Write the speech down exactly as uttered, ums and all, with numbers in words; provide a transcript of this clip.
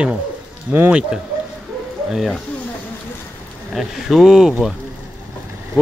Irmão. Muita. Aí, ó. É chuva.